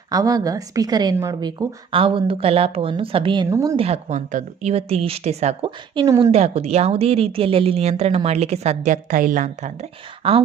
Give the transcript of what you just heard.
ಆವಾಗ ಸ್ಪೀಕರ್ ಏನು ಮಾಡಬೇಕು? ಆ ಒಂದು ಕಲಾಪವನ್ನು, ಸಭೆಯನ್ನು ಮುಂದೆ ಹಾಕುವಂಥದ್ದು. ಇವತ್ತಿಗೆ ಇಷ್ಟೇ ಸಾಕು, ಇನ್ನು ಮುಂದೆ ಹಾಕೋದು. ಯಾವುದೇ ರೀತಿಯಲ್ಲಿ ಅಲ್ಲಿ ನಿಯಂತ್ರಣ ಮಾಡಲಿಕ್ಕೆ ಸಾಧ್ಯ ಆಗ್ತಾ ಇಲ್ಲ ಅಂತ ಅಂದರೆ ಆ.